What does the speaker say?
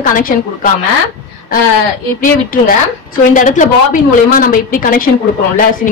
Connection கொடுக்காம இப்படியே விட்டுருங்க. ஸோ இந்த இடத்துல பாபின் மூலயமா நம்ம இப்படி கனெக்ஷன் கொடுக்குறோம்ல,